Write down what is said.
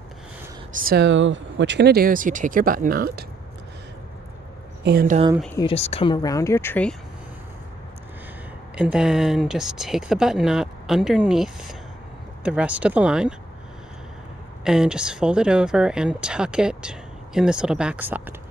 So what you're going to do is you take your button knot and you just come around your tree and then just take the button knot underneath the rest of the line and just fold it over and tuck it in this little back slot.